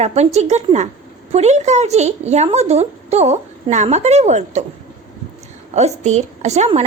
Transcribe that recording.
प्रापंचिक घटना, पुढील काळजी यामधून तो नामाकडे वळतो. अस्थिर अशा मना.